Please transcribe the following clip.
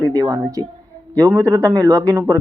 દેવાનું છે. જો મિત્રો, તમે લોગિન ઉપર